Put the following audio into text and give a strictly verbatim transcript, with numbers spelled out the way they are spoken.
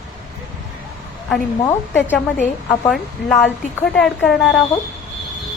आणि मग त्याच्यामध्ये आपण लाल तिखट ॲड करणार आहोत.